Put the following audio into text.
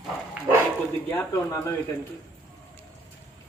కొద్ది గ్యాప్ ఉన్న అన్నం వేయటానికి.